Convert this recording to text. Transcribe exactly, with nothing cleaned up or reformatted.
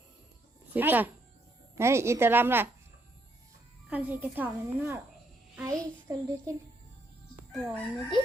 Sitt der. Nei, ikke ramle. Kanskje ikke ta med den her. Nei, skal du til barnet ditt?